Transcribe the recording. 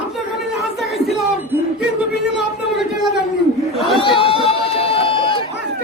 আপনাকে আমি নাচ দেখাইছিলাম, কিন্তু বিনিময়ে আপনি আমাকে টাকা দেননি। আজকে।